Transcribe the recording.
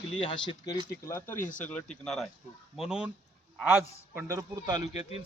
टिकली, हा शेतकरी टिकला तर हे सगळं टिकणार आहे. म्हणून आज पंढरपूर तालुक्यातील.